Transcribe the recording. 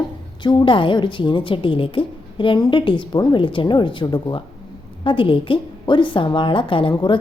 ചൂടായ ഒരു ചീനച്ചട്ടിയിലേക്ക് 2 ടീസ്പൂൺ വെളിച്ചെണ്ണ ഒഴിച്ചു കൊടുക്കുക. അതിലേക്ക് ഒരു സവാള കനം.